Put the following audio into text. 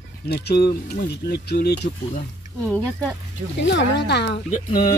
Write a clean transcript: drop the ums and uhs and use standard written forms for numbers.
Nws tsw, muaj ntsis tsw li tsw pum. Ừ, yog kawg. Nó tao.